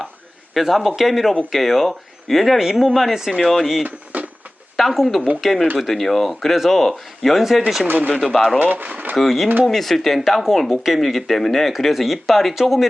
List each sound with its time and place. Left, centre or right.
0.5 s speech: centre
3.8 s wood: right
4.8 s speech: centre
7.9 s speech: right
8.2 s speech: centre
8.5 s speech: right
9.1 s speech: centre